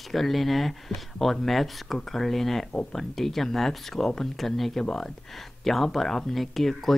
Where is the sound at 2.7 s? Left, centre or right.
Left.